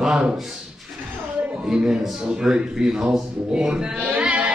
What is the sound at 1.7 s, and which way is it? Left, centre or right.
A man's voice, centre.